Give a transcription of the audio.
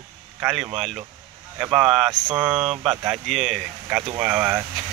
Ká lè máa lọ. Ẹ bá wa sán bàtà díẹ̀ ká tó máa wá.